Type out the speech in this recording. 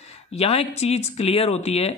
यहाँ एक चीज क्लियर होती है।